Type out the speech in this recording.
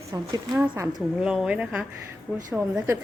35 3ถุง100นะคะคุณผู้ชมถ้าเกิด